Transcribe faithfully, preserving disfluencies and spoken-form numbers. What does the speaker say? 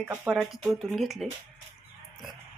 एका परातीत ओतून घेतले.